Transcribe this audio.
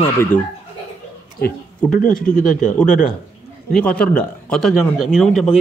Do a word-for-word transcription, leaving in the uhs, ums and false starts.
Apa itu? Eh, udah dah sedikit aja. Udah dah. Ini kotor enggak? Kotor jangan minum, jangan pakai.